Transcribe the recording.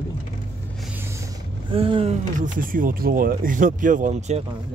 Je fais suivre toujours une pieuvre entière. Hein.